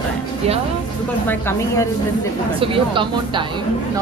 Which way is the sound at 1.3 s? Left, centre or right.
Centre.